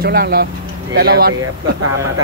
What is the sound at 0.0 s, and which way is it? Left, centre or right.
Speech, right.